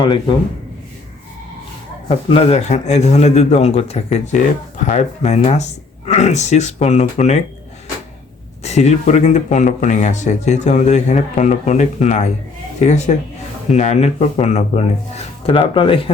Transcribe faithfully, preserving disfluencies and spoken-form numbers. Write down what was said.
আলাইকুম। আপনারা দেখেন, এই ধরনের দুটো অঙ্ক থাকে যে five minus six পৌনঃপুনিক, থ্রির পরে কিন্তু পৌনঃপুনিক আছে, যেহেতু আমাদের এখানে পৌনঃপুনিক নাই, ঠিক আছে, নাইনের পর পৌনঃপুনিক। তাহলে আপনারা এখানে।